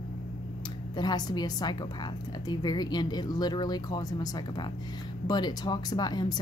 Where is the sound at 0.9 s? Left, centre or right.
Centre.